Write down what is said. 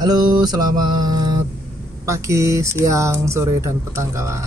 Halo, selamat pagi, siang, sore, dan petang kawan.